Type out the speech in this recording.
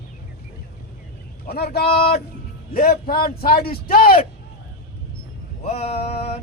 Honour guard, left hand side straight. One.